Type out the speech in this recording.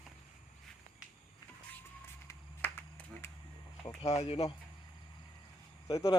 เข้าท่าอยู่เนาะ ใส่ตัวนั้น